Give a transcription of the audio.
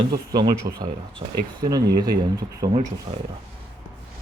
연속성을 조사해라. 자, x는 1에서 연속성을 조사해라.